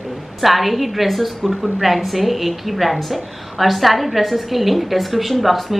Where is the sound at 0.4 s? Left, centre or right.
Centre.